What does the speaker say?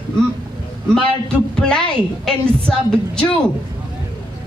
Multiply and subdue.